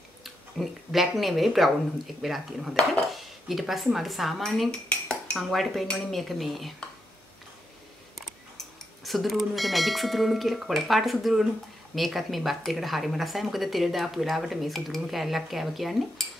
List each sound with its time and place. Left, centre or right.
0.2 s speech: centre
4.6 s dishes: centre
5.4 s speech: centre
8.5 s speech: centre